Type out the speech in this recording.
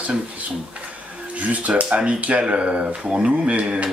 Qui sont juste amicales pour nous, mais.